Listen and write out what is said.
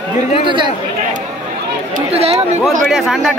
तू तो जाएगा। बहुत बढ़िया, शानदार।